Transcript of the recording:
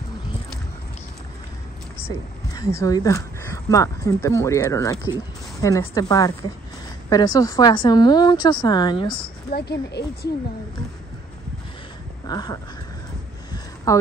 Sí, eso ahorita. Ma, gente murieron aquí, en este parque. Pero eso fue hace muchos años. Like in 1890. Ajá.